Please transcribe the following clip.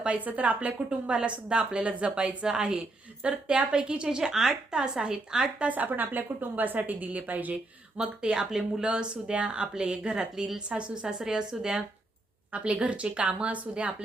जपायचं तर आपल्या कुटुंबाला सुद्धा आपल्याला जपायचं आहे. तर त्यापैकीचे जे 8 तास आहेत, 8 तास आपण आपल्या कुटुंबासाठी दिले पाहिजे. मग ते आपले मुलं असू द्या, आपले घरातली सासू सासरे असू द्या, आपले घरचे कामं असू द्या, आपले.